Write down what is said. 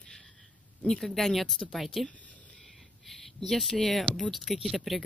Никогда не отступайте. Если будут какие-то преграды,